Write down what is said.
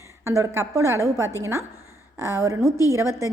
அந்த கப்போட அளவு பார்த்திங்கன்னா ஒரு 125.